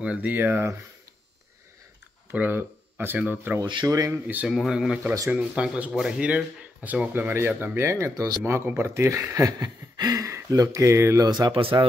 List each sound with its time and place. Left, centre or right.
0.0 s speech: centre
2.3 s speech: right
3.8 s speech: right
4.1 s speech: right
4.5 s speech: centre; by 8.1 s right
8.1 s speech: right
8.5 s speech: right
11.1 s speech: right